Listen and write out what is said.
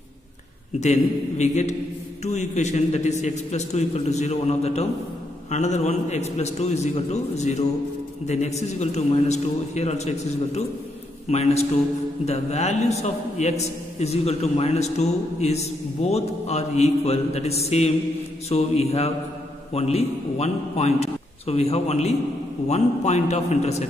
Then we get two equation, that is x plus 2 equal to 0, one of the term, another one x plus 2 is equal to 0, then x is equal to minus 2, here also x is equal to minus 2. The values of x is equal to minus 2 is both are equal, that is same. So we have only one point. So we have only one point of intersection.